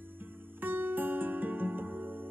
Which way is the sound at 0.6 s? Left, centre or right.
Right.